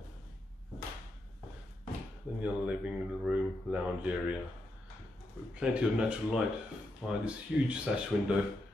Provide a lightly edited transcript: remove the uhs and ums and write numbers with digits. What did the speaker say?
Then your living room lounge area with plenty of natural light by this huge sash window.